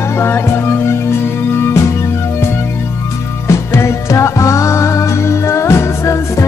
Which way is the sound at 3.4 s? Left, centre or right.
Left.